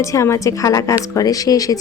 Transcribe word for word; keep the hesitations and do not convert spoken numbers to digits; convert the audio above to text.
আমার যে খালা কাজ করে সে এসেছে।